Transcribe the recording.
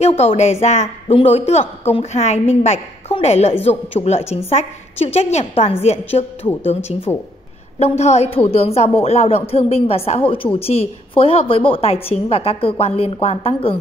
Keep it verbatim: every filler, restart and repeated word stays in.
Yêu cầu đề ra đúng đối tượng, công khai, minh bạch, không để lợi dụng trục lợi chính sách, chịu trách nhiệm toàn diện trước Thủ tướng Chính phủ. Đồng thời, Thủ tướng giao Bộ Lao động Thương binh và Xã hội chủ trì, phối hợp với Bộ Tài chính và các cơ quan liên quan tăng cường.